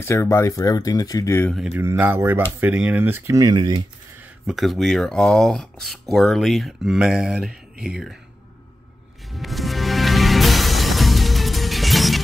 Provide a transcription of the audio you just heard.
Thanks everybody for everything that you do, and do not worry about fitting in this community, because we are all squirrely mad here.